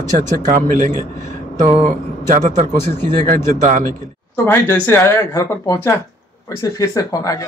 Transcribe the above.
अच्छे अच्छे काम मिलेंगे। तो ज़्यादातर कोशिश कीजिएगा जद्दा आने के लिए। तो भाई जैसे आया घर पर पहुंचा वैसे फिर से फ़ोन आ गया।